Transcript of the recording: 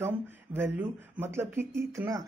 कम value, मतलब कि इतना।